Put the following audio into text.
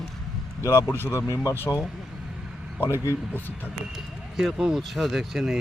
জেলা পরিষদের মেম্বার সহ অনেকেই উপস্থিত থাকবেন। কীরকম উৎসাহ দেখছেন এই?